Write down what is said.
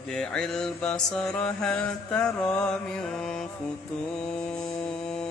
البصر هل ترى من فطور.